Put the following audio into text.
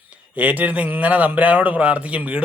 ഏറ്റിരുന്ന് ഇങ്ങനെ തമ്പുരാനോട് പ്രാർത്ഥിക്കും, വീട്.